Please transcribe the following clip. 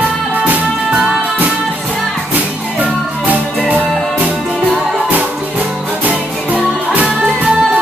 Taxi danger. I'm thinking.